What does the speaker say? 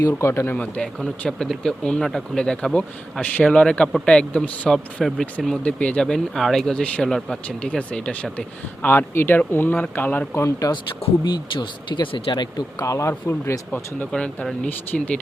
Pure কটনের মধ্যে। এখন হচ্ছে আপনাদেরকে ওড়নাটা খুলে দেখাবো। আর সেলোয়ারের কাপড়টা একদম সফট ফেব্রিক্সের মধ্যে পেয়ে যাবেন, 2.5 গজের সেলোয়ার পাচ্ছেন, ঠিক আছে, এটার সাথে। আর এটার ওড়নার কালার কন্ট্রাস্ট খুবই জোস, ঠিক আছে। যারা একটু কালারফুল ড্রেস পছন্দ করেন তারা নিশ্চিন্তে এটা।